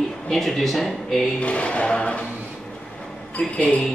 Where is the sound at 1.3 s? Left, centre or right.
Left.